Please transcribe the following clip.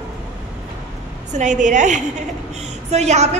सुनाई दे रहा है? सो यहाँ पे।